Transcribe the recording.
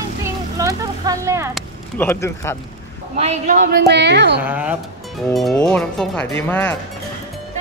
จริงร้อนจนคันเลยอ่ะ ร้อนจนคัน มาอีกรอบนึงแล้ว ครับ โอ้น้ำส้มขายดีมาก